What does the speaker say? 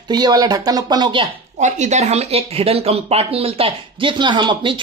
तो ये वाला ढक्कन ओपन हो गया और इधर हमें एक हिडन कंपार्टमेंट मिलता है जिसमें हम अपनी।